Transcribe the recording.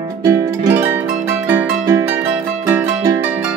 (no speech)